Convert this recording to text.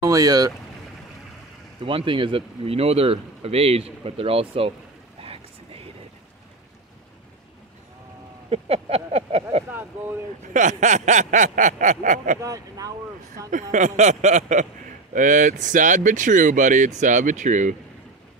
Only the one thing is that we know they're of age, but they're also vaccinated. Let's not go there tonight. We only got an hour of sun left. It's sad but true, buddy. It's sad but true.